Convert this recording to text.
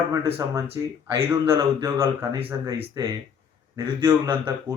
డిపార్ట్మెంట్కి సంబంధించి 500 ఉద్యోగాలు కనీసంగా ఇస్తే నిరుద్యోగులంతా.